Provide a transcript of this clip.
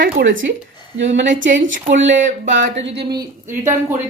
করেছি, যদি মানে চেঞ্জ করলে বা এটা যদি আমি রিটার্ন করি।